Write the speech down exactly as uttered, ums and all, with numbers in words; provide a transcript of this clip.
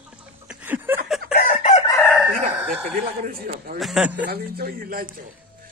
Mira, despedir la conexión. Te lo ha dicho y la ha hecho.